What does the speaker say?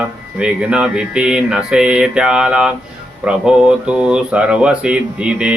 विघ्न भीती नसे त्याला, प्रभो तू सर्व सिद्धी दे.